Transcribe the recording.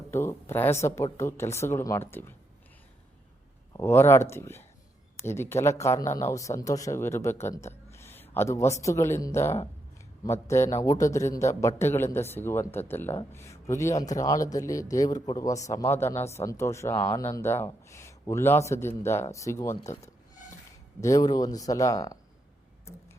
ಪ್ರಯಾಸಪಟ್ಟು ಕೆಲಸಗಳು ಮಾಡ್ತೀವಿ, ಹೋರಾಡ್ತೀವಿ. ಇದಕ್ಕೆಲ್ಲ ಕಾರಣ ನಾವು ಸಂತೋಷವಿರಬೇಕಂತ. ಅದು ವಸ್ತುಗಳಿಂದ ಮತ್ತು ನಾವು ಊಟದ್ರಿಂದ, ಬಟ್ಟೆಗಳಿಂದ ಸಿಗುವಂಥದ್ದಲ್ಲ. ಹೃದಯ ಅಂತರಾಳದಲ್ಲಿ ದೇವರು ಕೊಡುವ ಸಮಾಧಾನ, ಸಂತೋಷ, ಆನಂದ, ಉಲ್ಲಾಸದಿಂದ ಸಿಗುವಂಥದ್ದು. ದೇವರು ಒಂದು ಸಲ.